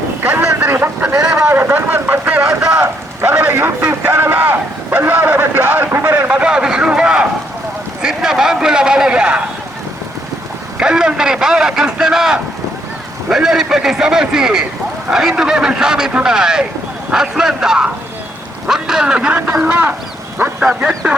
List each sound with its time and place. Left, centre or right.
0.2 s speech: right
1.1 s speech: centre
1.5 s speech: right
2.4 s speech: centre
2.8 s a sound: right
3.3 s speech: right
4.0 s vehicle: right
8.0 s a man's voice: centre
10.8 s a man's voice: centre